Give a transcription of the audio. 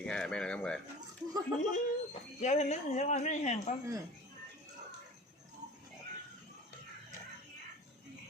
ง่ายแม่งนะครับเลย เดี๋ยวเห็นไหมเดี๋ยวมันไม่แห้งก็